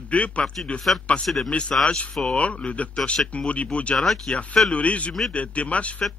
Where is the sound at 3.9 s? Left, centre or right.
Centre.